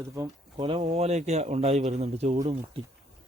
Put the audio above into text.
ഇതിപ്പം കൊല പോലെയൊക്കെ ഉണ്ടായി വരുന്നുണ്ട്, ചുവട് മുട്ടി.